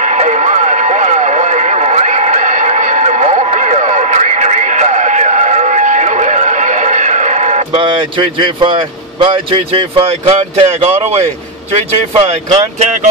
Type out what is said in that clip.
Hey, Mod Squad, why you right back in the Mobile 335? I heard you and I got you. Bye, 335. Bye, 335. Contact all the way. 335. Contact.